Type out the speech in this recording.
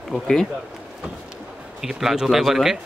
Okay. ये palazzo पे work है।